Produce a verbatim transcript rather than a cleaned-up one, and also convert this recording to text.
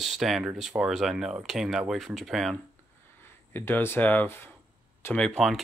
Standard as far as I know. It came that way from Japan. It does have Tomei.